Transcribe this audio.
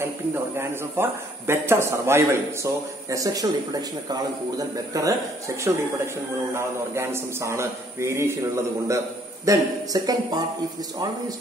Helping the organism for better survival. So asexual റീപ്രൊഡക്ഷനെക്കാളും കൂടുതൽ better sexual reproduction മൂലം ഉണ്ടാകുന്ന organisms ആണ് വേരിയേഷൻ ഉള്ളത് കൊണ്ട്. Then second part, if this always.